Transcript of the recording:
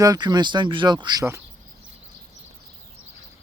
Güzel kümesten güzel kuşlar.